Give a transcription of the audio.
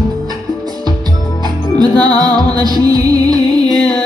Vidolashib.